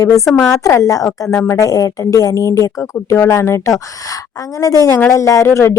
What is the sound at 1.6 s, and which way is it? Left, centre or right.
A woman's voice, left.